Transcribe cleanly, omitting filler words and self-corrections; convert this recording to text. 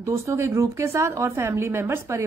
दोस्तों के ग्रुप के साथ और फैमिली मेंबर्स, परिवार।